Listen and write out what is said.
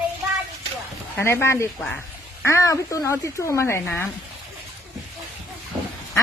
ในบ้านดีกว่า ใส่ในบ้านดีกว่า อ้าวพี่ตุนเอาทิชชู่มาใส่น้ำ